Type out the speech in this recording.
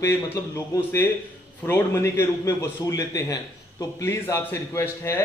मतलब लोगों से फ्रॉड मनी के रूप में वसूल लेते हैं। तो प्लीज आपसे रिक्वेस्ट है।